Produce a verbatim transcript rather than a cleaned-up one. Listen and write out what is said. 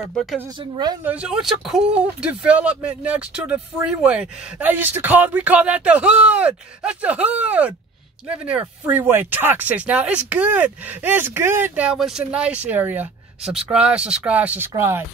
Because it's in Redlands. Oh, it's a cool development next to the freeway. I used to call, we call that the hood. That's the hood. Living near a freeway, toxic. Now it's good. It's good now. It's a nice area. Subscribe, subscribe, subscribe.